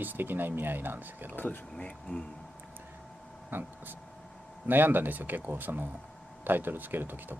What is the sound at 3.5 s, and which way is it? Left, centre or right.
Speech, right.